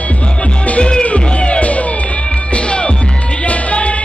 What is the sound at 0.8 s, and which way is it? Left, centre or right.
Music, left.